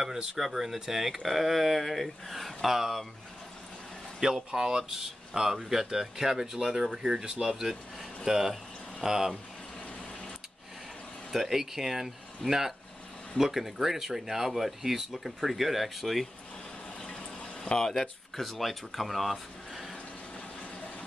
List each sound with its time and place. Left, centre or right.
0.0 s speech: centre
4.2 s speech: centre
11.3 s speech: centre
17.0 s water: centre
18.3 s speech: centre